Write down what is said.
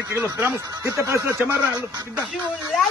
Que lo esperamos. ¿Qué te parece la chamarra, Lupita? Chulada.